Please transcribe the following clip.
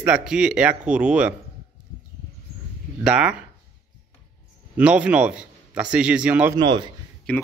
Esse daqui é a coroa da 99, da CGzinha 99, que no